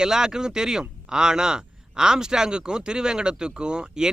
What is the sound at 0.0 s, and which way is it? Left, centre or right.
Speech, centre.